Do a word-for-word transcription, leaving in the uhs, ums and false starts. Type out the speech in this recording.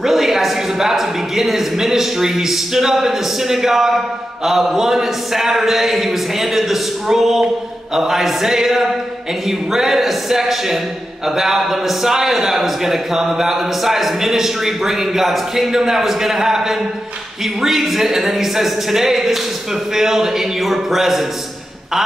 Really, as he was about to begin his ministry, he stood up in the synagogue uh, one Saturday. He was handed the scroll of Isaiah, and he read a section about the Messiah that was gonna come, about the Messiah's ministry, bringing God's kingdom that was gonna happen. He reads it, and then he says, "Today this is fulfilled in your presence."